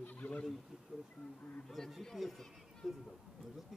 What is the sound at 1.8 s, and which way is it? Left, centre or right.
A man's voice, centre.